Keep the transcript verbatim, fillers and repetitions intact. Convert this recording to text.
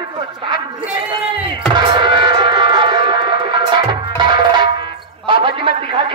बाबा जी मैं दिखा।